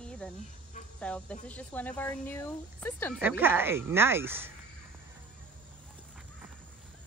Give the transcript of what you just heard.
And so this is just one of our new systems that we have. Okay, nice.